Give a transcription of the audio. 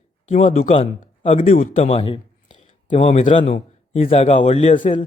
किंवा दुकान अगदी उत्तम आहे. तेव्हा मित्रांनो, ही जागा आवडली असेल.